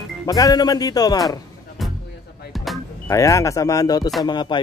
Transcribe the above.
Magkano naman dito, Mar? Ayan, kasamaan daw to sa mga 5.